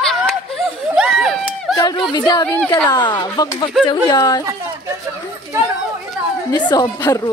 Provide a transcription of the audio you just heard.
Kal ru video in ka la vak vak cheu hian. Ni 16.